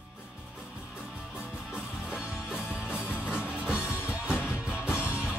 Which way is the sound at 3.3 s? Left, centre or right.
Centre.